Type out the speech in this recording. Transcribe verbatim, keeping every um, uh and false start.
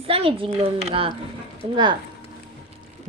이상해진 건가 뭔가.